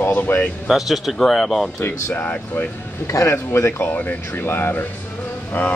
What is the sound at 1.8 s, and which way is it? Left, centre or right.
Speech, left.